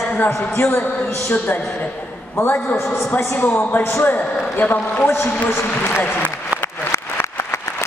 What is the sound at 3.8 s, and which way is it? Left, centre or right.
Speech, left.